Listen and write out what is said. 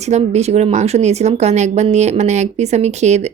বেশি করে মাংস নিয়েছিলাম, কারণ একবার নিয়ে মানে এক পিস আমি খেয়ে।